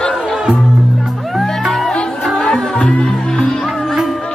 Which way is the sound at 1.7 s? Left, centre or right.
Centre.